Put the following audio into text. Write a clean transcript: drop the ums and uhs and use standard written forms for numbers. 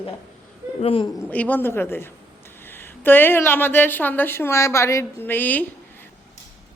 Room এই বন্ধ করে দে। তো এই হলো আমাদের সন্ধ্যার সময় বাড়ির এই।